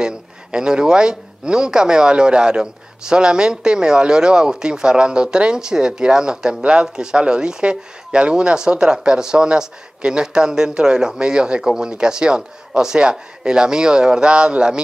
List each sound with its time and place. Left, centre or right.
0.0 s speech: centre